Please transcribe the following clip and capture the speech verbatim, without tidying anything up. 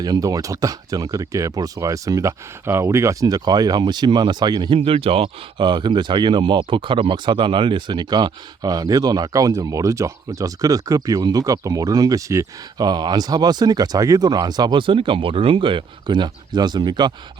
연동을 줬다. 저는 그렇게 볼 수가 있습니다. 아, 우리가 진짜 과일 한번 십만 원 사기는 힘들죠. 아, 근데 자기는 뭐 법카로 막 사다 날렸으니까 아, 내 돈 아까운 줄 모르죠. 그래서 그래서 커피 운동값도 모르는 것이 아, 안 사봤으니까, 자기 돈을 안 사봤으니까 모르는 거예요. 그냥 그렇지 않습니까?